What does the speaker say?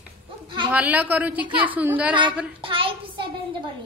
ଭଲ କରୁଛି କିଏ ସୁନ୍ଦର ଭାବରେ। 5 7 ବନେଇ।